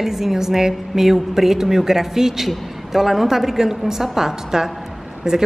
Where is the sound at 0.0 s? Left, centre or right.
Centre.